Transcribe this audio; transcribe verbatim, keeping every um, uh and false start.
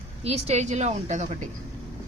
ఈ స్టేజ్లో ఉంటుంది ఒకటి.